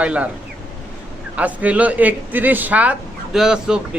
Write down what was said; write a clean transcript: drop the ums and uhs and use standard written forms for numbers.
Broiler. আজকে হলো 31/7/2024।